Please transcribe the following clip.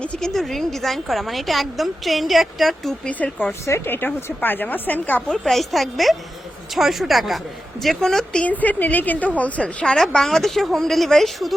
নিচে কিন্তু ring design করা, মানে এটা একদম ট্রেন্ডে একটা টু পিসের কর্সেট। এটা হচ্ছে পায়জামা, সেম কাপড়, প্রাইস থাকবে 600 টাকা। যে কোনো 3 সেট নিলে কিন্তু হোলসেল, সারা বাংলাদেশে হোম ডেলিভারি। শুধু।